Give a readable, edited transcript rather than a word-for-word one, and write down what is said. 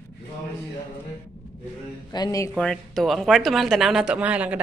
Kani kwarto. Ang kwarto mahal, tanaw na to mahal ang.